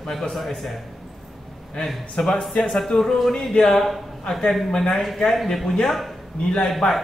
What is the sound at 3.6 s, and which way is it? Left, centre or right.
A man's voice, centre.